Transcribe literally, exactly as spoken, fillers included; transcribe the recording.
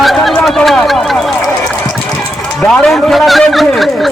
দারুণ খেলা চলছে।